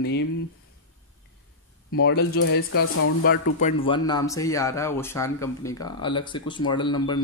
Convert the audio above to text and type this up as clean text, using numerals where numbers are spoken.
Name model जो है इसका साउंड बार 2.1 नाम से ही आ रहा है, ओशान कंपनी का। अलग से कुछ मॉडल नंबर